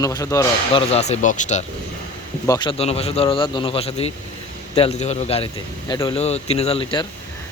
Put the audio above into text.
দোনো পাশে দরজা আছে বক্সটার দোনো পাশে দরজা, দোনো পাশে দিয়ে তেল দিতে পারবে গাড়িতে। এটা হলো 3000 লিটার।